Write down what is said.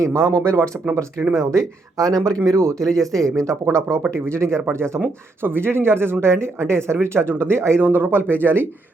మా mobile WhatsApp number screen మీద ఉంది. ఆ నెంబర్కి మీరు తెలియజేస్తే మేము తప్పకుండా ప్రాపర్టీ విజిటింగ్ ఏర్పాటు చేస్తాము. So visiting charges ఉంటాయండి, అంటే సర్వీస్ ఛార్జ్ ఉంటుంది. 500 రూపాయలు పే చేయాలి.